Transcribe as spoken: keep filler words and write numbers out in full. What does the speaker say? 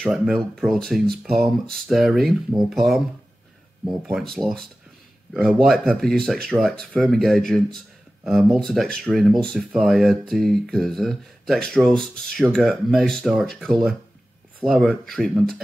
Extract, milk, proteins, palm stearine, more palm, more points lost. Uh, white pepper, yeast extract, firming agent, uh, maltodextrin, emulsifier, de- dextrose, sugar, maize starch, colour, flour treatment.